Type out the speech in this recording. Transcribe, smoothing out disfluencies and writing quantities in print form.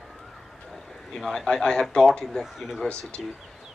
You know, I have taught in that university.